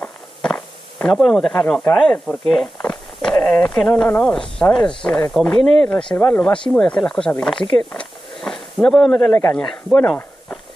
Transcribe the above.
No podemos dejarnos caer porque es que no, ¿sabes? Conviene reservar lo máximo y hacer las cosas bien. Así que no puedo meterle caña. Bueno.